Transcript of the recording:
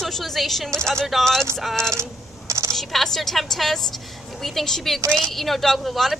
Socialization with other dogs. She passed her temp test. We think she'd be a great, dog with a lot of